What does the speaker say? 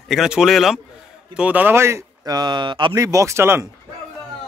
এখানে চলে এলাম। তো দাদাভাই, আপনি বক্স চালান?